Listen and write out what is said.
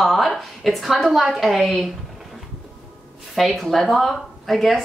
Hard. It's kind of like a fake leather, I guess.